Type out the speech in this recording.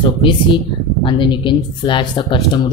PC, and then you can flash the custom.